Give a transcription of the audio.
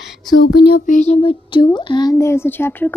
So open your page number 2 and there's a chapter.